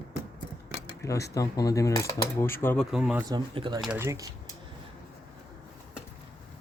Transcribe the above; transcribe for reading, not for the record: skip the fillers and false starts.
Plastik tamponla demir arasında boşluk var. Bakalım malzeme ne kadar gelecek.